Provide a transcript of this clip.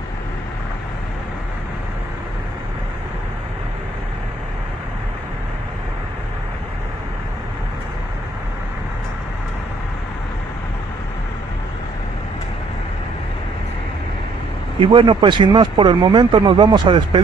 Y bueno, pues sin más por el momento nos vamos a despedir.